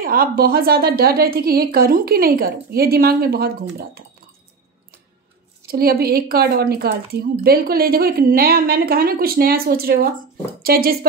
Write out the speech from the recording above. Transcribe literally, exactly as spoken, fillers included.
आप बहुत ज़्यादा डर रहे थे कि ये करूं कि नहीं करूं, ये दिमाग में बहुत घूम रहा था आपका। चलिए अभी एक कार्ड और निकालती हूँ। बिल्कुल ये देखो एक नया, मैंने कहा ना कुछ नया सोच रहे हो आप, चाहे जिस।